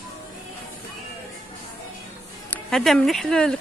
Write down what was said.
هذا مليح.